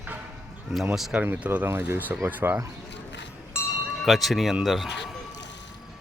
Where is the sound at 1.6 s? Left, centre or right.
Right.